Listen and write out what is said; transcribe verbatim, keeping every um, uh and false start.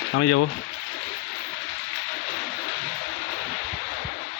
আমি যাব।